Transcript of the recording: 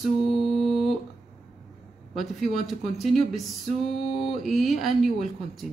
But if you want to continue, بالسوء, and you will continue.